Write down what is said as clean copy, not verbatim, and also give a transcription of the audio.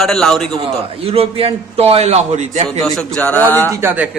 লাহোরি কবুতর, European toy Lahori. দেখেন দর্শক, যারা কোয়ালিটিটা দেখেন।